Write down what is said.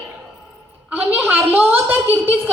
आम्ही हारलो तर कीर्तीच.